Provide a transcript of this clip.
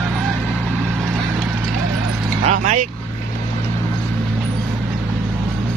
เอามาอีก